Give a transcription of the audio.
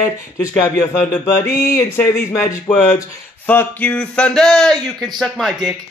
Just grab your Thunder Buddy and say these magic words. Fuck you, Thunder, you can suck my dick.